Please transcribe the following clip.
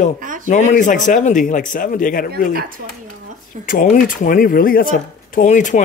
Normally it's like 70, like 70. I got it really. Got 20 off. Only 20, really? That's only 20.